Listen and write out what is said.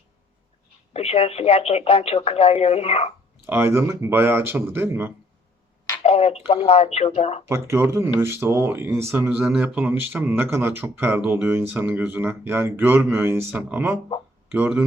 Dışarısı gerçekten çok güzel görünüyor. Aydınlık mı? Bayağı açıldı değil mi? Evet, bayağı açıldı. Bak gördün mü işte o insanın üzerine yapılan işlem ne kadar çok perde oluyor insanın gözüne. Yani görmüyor insan ama gördüğün.